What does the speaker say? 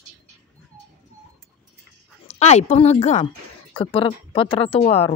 Ай, по ногам, как по тротуару.